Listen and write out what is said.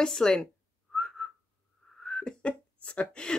Whistling. So